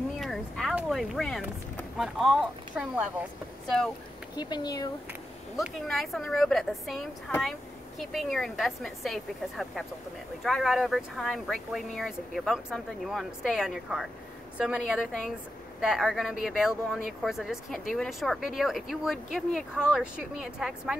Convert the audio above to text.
Mirrors, alloy rims on all trim levels. So keeping you looking nice on the road, but at the same time, keeping your investment safe because hubcaps ultimately dry rot over time, breakaway mirrors, if you bump something, you want them to stay on your car. So many other things that are going to be available on the Accords I just can't do in a short video. If you would, give me a call or shoot me a text. My